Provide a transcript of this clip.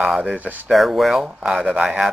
There's a stairwell that I had.